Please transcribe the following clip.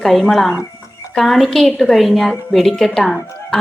കൈമളാണ്. കാണിക്കയിട്ടു കഴിഞ്ഞാൽ വെടിക്കെട്ടാണ്.